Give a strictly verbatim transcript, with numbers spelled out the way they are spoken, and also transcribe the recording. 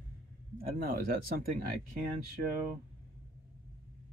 I don't know, is that something I can show?